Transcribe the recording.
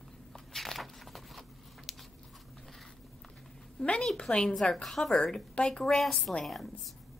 Many plains are covered by grasslands.